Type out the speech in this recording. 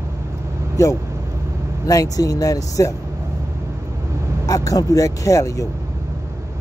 Yo, 1997. I come through that Cali, yo.